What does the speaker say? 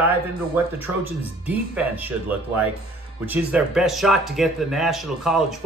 Dive into what the Trojans' defense should look like, which is their best shot to get the National College